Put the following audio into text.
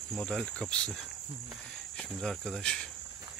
Model kapısı. Şimdi arkadaş.